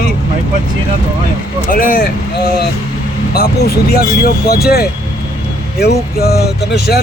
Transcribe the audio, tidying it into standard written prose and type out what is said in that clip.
અને બાપુ સુધી આ વિડીયો પહોંચે એવું તમે શેર.